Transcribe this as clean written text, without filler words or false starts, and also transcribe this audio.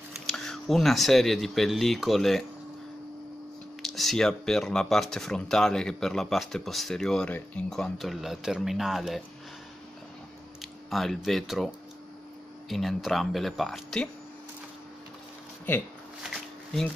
Una serie di pellicole sia per la parte frontale che per la parte posteriore, in quanto il terminale ha il vetro in entrambe le parti, e in